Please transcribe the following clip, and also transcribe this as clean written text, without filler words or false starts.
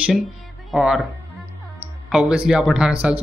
और ऑब्वियसली आप 18 साल से।